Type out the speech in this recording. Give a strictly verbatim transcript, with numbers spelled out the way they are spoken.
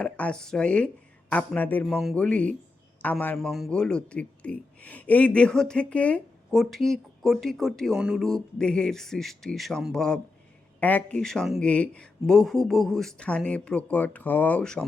আশ্রয়ে আপনাদের মঙ্গলই আমার মঙ্গল ও তৃপ্তি। এই দেহ থেকে কোটি কোটি কোটি অনুরূপ দেহের সৃষ্টি সম্ভব, একই সঙ্গে বহু বহু স্থানে প্রকট হওয়াও সম্ভব।